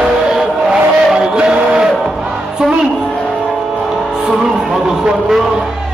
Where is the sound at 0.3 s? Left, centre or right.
Centre.